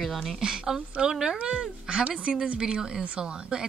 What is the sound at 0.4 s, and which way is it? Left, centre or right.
Speech, centre.